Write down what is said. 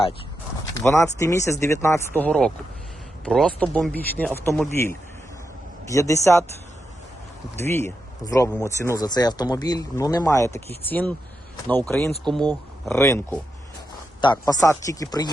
12 місяць 19 року. Просто бомбічний автомобіль. 52 зробимо ціну за цей автомобіль. Ну, немає таких цін на українському ринку. Так, Passat тільки приїхав.